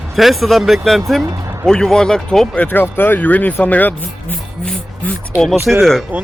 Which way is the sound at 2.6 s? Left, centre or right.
Left.